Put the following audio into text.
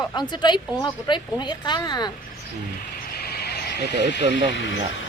Ông sẽ trấy bụng hoặc của trấy bụng hay cá à. Cái cái ít trơn đâu nhỉ.